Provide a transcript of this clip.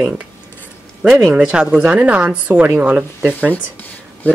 Living. The child goes on and on, sorting all of the different little